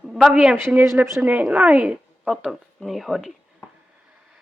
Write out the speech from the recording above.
Bawiłem się nieźle przy niej, no i o to w niej chodzi.